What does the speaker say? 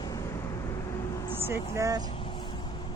Çiçekler.